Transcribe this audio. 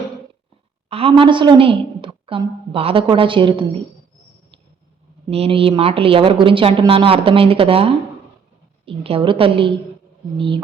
ఆ మనసులోనే దుఃఖం, బాధ కూడా చేరుతుంది. నేను ఈ మాటలు ఎవరి గురించి అంటున్నానో అర్థమైంది కదా? ఇంకెవరు తల్లి, నీ.